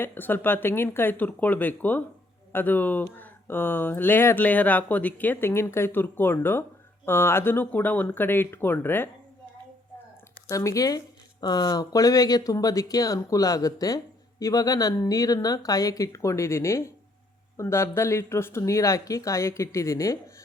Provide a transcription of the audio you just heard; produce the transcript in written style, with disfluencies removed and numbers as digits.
ಸ್ವಲ್ಪ ತೆಂಗಿನಕಾಯಿ ತುರ್ಕೊಳ್ಬೇಕು. ಅದು ಲೇಯರ್ ಲೇಯರ್ ಹಾಕೋದಕ್ಕೆ ತೆಂಗಿನಕಾಯಿ ತುರ್ಕೊಂಡು ಅದನ್ನು ಕೂಡ ಒಂದು ಕಡೆ ಇಟ್ಕೊಂಡ್ರೆ ನಮಗೆ ಕೊಳವೆಗೆ ತುಂಬೋದಕ್ಕೆ ಅನುಕೂಲ ಆಗುತ್ತೆ. ಇವಾಗ ನಾನು ನೀರನ್ನು ಕಾಯೋಕೆ ಇಟ್ಕೊಂಡಿದ್ದೀನಿ. ಒಂದು ಅರ್ಧ ಲೀಟ್ರಷ್ಟು ನೀರು ಹಾಕಿ ಕಾಯೋಕೆ ಇಟ್ಟಿದ್ದೀನಿ.